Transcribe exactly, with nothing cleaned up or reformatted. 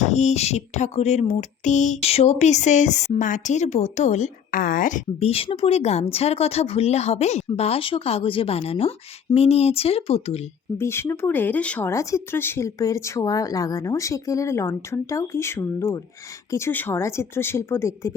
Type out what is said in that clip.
ঘি, শিব ঠাকুরের মূর্তি, শো পিসেস, মাটির বোতল আর বিষ্ণুপুরি গামছার কথা ভুললে হবে? বাঁশ ও কাগজে বানানো মিনিয়েচার পুতুল। বিষ্ণুপুরের সরাচিত্র শিল্পের ছোঁয়া লাগানো সেকেলের লণ্ঠনটাও কি সুন্দর। কিছু সরাচিত্র শিল্প দেখতে।